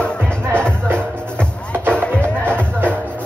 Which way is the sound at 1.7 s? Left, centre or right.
Right.